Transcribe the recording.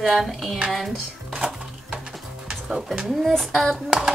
Them and let's open this up.